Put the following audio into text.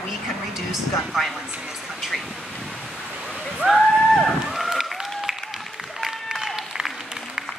We can reduce gun violence in this country.